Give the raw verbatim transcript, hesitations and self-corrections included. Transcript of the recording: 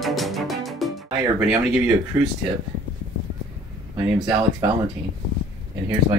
Hi everybody, I'm gonna give you a cruise tip. My name is Alex Valentine, and here's my